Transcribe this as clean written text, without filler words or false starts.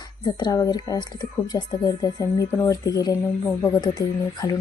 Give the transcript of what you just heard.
जत्रा वगैरे काय असली तर खूप जास्त गर्दी असते. आणि मी पण वरती गेले आणि बघत होते मी खालून.